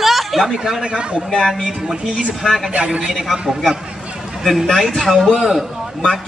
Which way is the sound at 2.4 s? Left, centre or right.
Centre.